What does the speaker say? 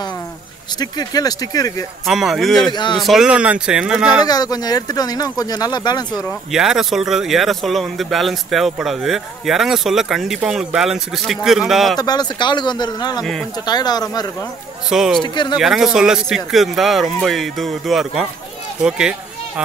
Stick கீழே stick இருக்கு. ஆமாம், இது சொல்லணும்னு நினச்சேன். என்னன்னா அதை கொஞ்சம் எடுத்துட்டு வந்தீங்கன்னா கொஞ்சம் நல்லா பேலன்ஸ் வரும். ஏற சொல்ல வந்து பேலன்ஸ் தேவைப்படாது. இறங்க சொல்ல கண்டிப்பாக உங்களுக்கு பேலன்ஸுக்கு ஸ்டிக் இருந்தால் மொத்த பேலன்ஸ் காலுக்கு வந்துடுறதுனால நம்ம கொஞ்சம் டயர்ட் ஆகிற மாதிரி இருக்கும். ஸோ இறங்க சொல்ல ஸ்டிக் இருந்தால் ரொம்ப இதுவாக இருக்கும். ஓகே.